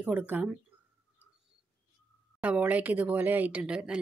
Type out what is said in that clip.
കൊടുക്കാം. സവോളയൊക്കെ ഇതുപോലെ ആയിട്ടുണ്ട്.